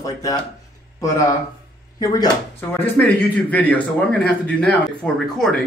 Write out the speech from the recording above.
Like that. But here we go. So I just made a YouTube video. So what I'm gonna have to do now for recording.